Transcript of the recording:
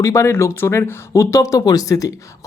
পরিবারের লোকজনের উত্তপ্ত পরিস্থিতি।